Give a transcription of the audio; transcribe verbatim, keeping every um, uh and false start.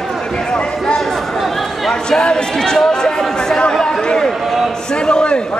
Travis, control his head and settle back in. Settle in.